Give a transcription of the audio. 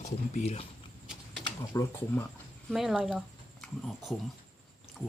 ขมปีเลย ออกรสขมอ่ะ ไม่อร่อยเหรอ มันออกขม